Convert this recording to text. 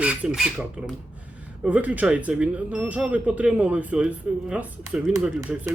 цим секатором. Виключається він. Нажали, потримали, все, раз, все, він виключився.